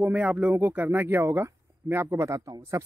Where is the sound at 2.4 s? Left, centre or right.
Right.